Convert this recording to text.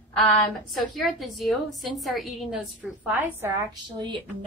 So here at the zoo, since they're eating those fruit flies, they're actually